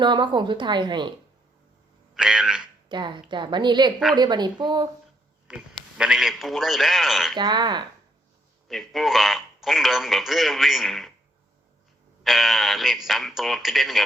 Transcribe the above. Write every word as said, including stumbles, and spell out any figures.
เนาะมาโค้งสุดท้ายให้ แม่น จ้าจ้าบัดนี้เลขปูเด้บัดนี้ปู บัดนี้เลขปูได้เด้อ จ้า เลขปูก็คงเดิมก็คือวิ่ง เอ่อเลขสามตัวที่เด่นก็